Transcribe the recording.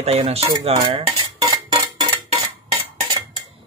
Tayo ng sugar.